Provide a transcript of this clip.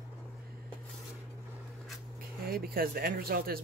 Okay, because the end result is